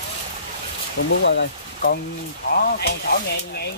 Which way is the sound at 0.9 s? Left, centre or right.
Left.